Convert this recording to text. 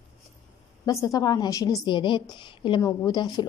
بس طبعا هشيل الزيادات اللي موجودة في.